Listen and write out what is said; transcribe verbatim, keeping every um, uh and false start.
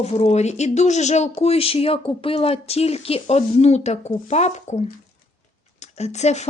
Аврорі. І дуже жалкую, що я купила тільки одну таку папку. Це.